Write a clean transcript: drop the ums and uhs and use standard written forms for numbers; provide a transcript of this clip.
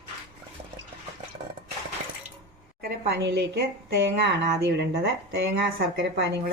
ശർക്കര പാനിയിലേക്ക് തേങ്ങ ആണ് ആദ്യം ഇടേണ്ടത്. തേങ്ങ ശർക്കര പാനിയും കൂടെ.